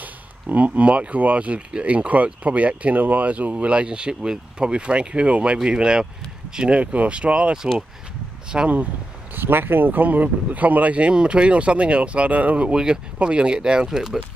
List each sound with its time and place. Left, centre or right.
0.0 s speech: right
6.7 s speech: right
8.5 s speech: right
9.3 s speech: right
13.8 s speech: centre